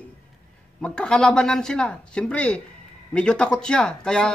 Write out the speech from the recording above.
Magkakalabanan sila. Siyempre, medyo takot siya. Kaya